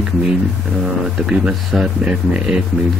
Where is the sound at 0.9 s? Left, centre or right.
Centre.